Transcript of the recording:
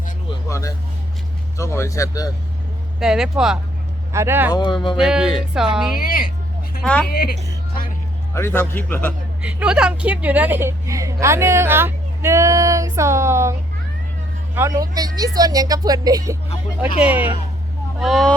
ถ่ายรูปให้พ่อนะ ส่งเข้าไปแชทเด้อ ได้เลยพ่อ เอาเด้อ บ่ แม่นพี่ หนึ่ง สอง ฮะ อันนี้ทำคลิปเหรอ หนูทำคลิปอยู่นะนี่ อ่ะ หนึ่ง อ่ะ หนึ่ง สอง เอา หนูไปมีส่วนหยังกับเพิ่นดิ โอเค โอ้